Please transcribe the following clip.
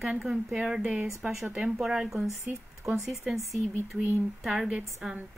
Can compare the spatiotemporal consistency between targets and